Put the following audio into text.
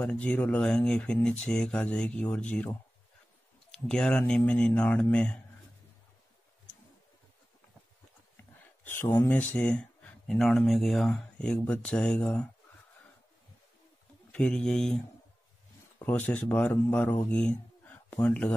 पर 0 लगाएंगे, फिर नीचे 1 आ जाएगी और 0। 11 निम्मे 99, 100 में से 99 गया, 1 बच जाएगा। फिर यही प्रोसेस बार बार होगी, पॉइंट लगा।